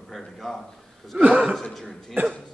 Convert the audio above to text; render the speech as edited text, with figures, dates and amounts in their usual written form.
Compared to God, because God looks at your intentions.